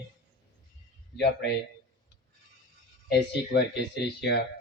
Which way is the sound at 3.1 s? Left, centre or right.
Left.